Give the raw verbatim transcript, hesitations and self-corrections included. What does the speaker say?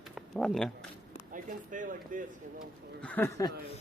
Ładnie. I can stay like this, you know, for.